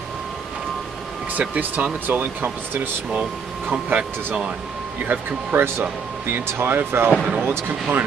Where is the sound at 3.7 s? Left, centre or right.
Right.